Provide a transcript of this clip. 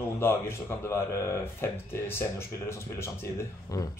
Noen dager så kan det være 50 seniorspillere som spiller samtidig.